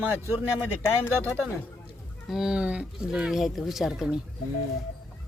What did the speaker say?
चुरण्यामध्ये time जात होता ना. लई आहे तर हुशार तुम्ही. हम्म.